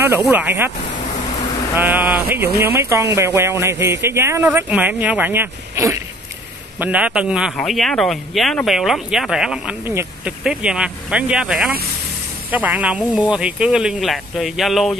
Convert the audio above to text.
Nó đủ loại hết. Thí dụ như mấy con bèo quèo này thì cái giá nó rất mềm nha các bạn nha. Mình đã từng hỏi giá rồi, giá nó bèo lắm, giá rẻ lắm, anh Nhật trực tiếp về mà bán giá rẻ lắm. Các bạn nào muốn mua thì cứ liên lạc rồi Zalo.